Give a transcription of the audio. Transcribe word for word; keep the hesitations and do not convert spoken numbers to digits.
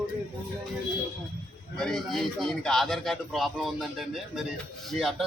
మరి ఈ దీనికి ఆధార్ కార్డు ప్రాబ్లం ఉందంటే అండి, మరి మీ అడ్రస్.